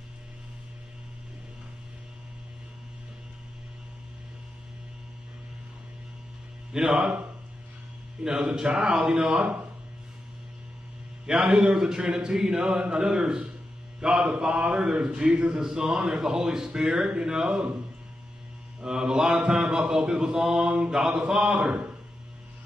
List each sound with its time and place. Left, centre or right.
6.7 s a man's voice: centre
8.2 s a man's voice: centre
11.2 s a man's voice: centre
15.7 s a man's voice: centre
18.8 s a man's voice: centre